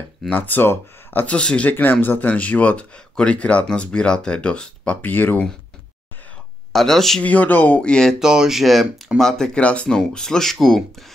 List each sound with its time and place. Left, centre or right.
0.4 s speech: left
1.2 s speech: left
1.7 s speech: left
5.0 s speech: left
6.7 s speech: centre
7.2 s speech: left
7.8 s speech: centre
8.2 s speech: centre
9.2 s speech: centre
9.6 s speech: left
9.8 s speech: centre